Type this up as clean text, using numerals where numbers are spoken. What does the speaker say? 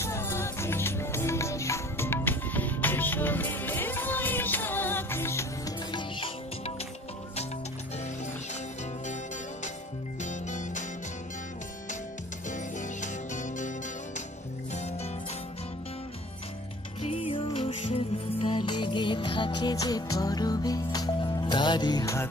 প্রিয় উষ্ণতা লেগে থাকে যে পরবে, তারি হাত।